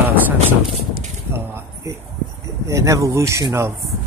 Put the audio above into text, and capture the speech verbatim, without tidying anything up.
A sense of uh, an evolution of.